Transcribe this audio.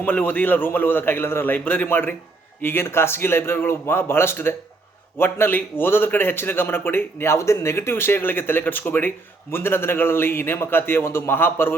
ರೂಮಲ್ಲಿ ಓದಿ, ಇಲ್ಲ ರೂಮಲ್ಲಿ ಓದೋಕ್ಕಾಗಿಲ್ಲ ಅಂದರೆ ಲೈಬ್ರರಿ ಮಾಡಿರಿ. ಈಗೇನು ಖಾಸಗಿ ಲೈಬ್ರರಿಗಳು ಬಹಳಷ್ಟಿದೆ. ಒಟ್ಟಿನಲ್ಲಿ ಓದೋದ್ರ ಕಡೆ ಹೆಚ್ಚಿನ ಗಮನ ಕೊಡಿ. ಯಾವುದೇ ನೆಗೆಟಿವ್ ವಿಷಯಗಳಿಗೆ ತಲೆ ಕೆಡಿಸ್ಕೋಬೇಡಿ. ಮುಂದಿನ ದಿನಗಳಲ್ಲಿ ಈ ನೇಮಕಾತಿಯ ಒಂದು ಮಹಾಪರ್ವ.